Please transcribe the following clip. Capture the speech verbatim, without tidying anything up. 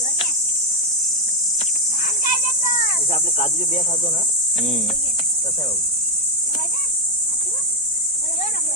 जसं आपले काजूचे बिया खातो ना, हम्म. तसं आहे बाबू.